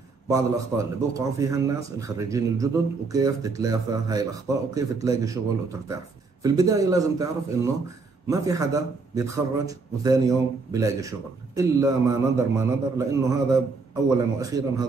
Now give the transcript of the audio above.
بعض الأخطاء اللي بيوقعوا فيها الناس الخريجين الجدد، وكيف تتلافى هاي الأخطاء وكيف تلاقي شغل وترتاح فيه. في البداية لازم تعرف إنه ما في حدا بيتخرج وثاني يوم بيلاقي شغل، إلا ما ندر ما ندر، لأنه هذا أولا وأخيرا هذا.